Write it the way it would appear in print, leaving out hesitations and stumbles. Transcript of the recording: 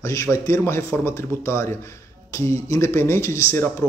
A gente vai ter uma reforma tributária que, independente de ser aprovada,